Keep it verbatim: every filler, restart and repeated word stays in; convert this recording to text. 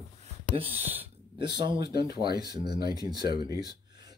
This, this song was done twice in the nineteen seventies.